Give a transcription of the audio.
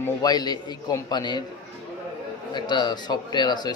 মোবাইলে এই কোম্পানির একটা সফটওয়্যার আছে, ওই